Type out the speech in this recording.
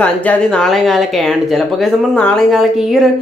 5-ാം തീയതി നാളെയും കാലൊക്കെയാണ്. ചിലപ്പോൾ ഗൈസ് നമ്മൾ നാളെയും കാലൊക്കെ ഈ ഒരു